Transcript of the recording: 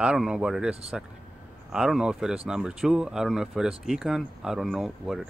I don't know what it is exactly. I don't know if it is number 2. I don't know if it is Econ. I don't know what it